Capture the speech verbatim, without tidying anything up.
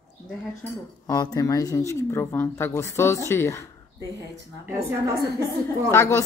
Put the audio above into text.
Derrete na boca. Ó, tem mais gente aqui provando. Tá gostoso, tia? Derrete na boca. Essa é a nossa psicóloga. Tá gostoso?